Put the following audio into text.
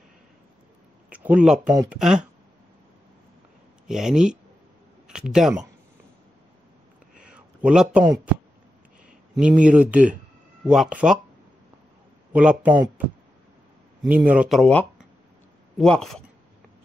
تكون la pompe 1 يعني خدامة و la pompe numéro 2 واقفة و la pompe numéro 3 واقفة.